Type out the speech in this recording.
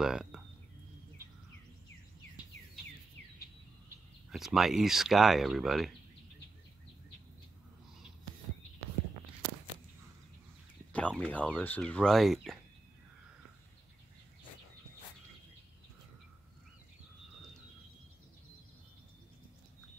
That. That's my east sky, everybody. Tell me how this is right.